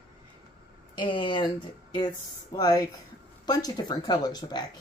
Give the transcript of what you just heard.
And it's like a bunch of different colors are back